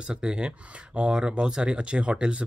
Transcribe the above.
सकते हैं और बहुत सारे अच्छे होटल्स।